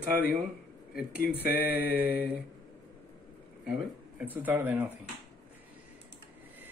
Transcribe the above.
Stadium, el 15. A ver, esto está ordenado así.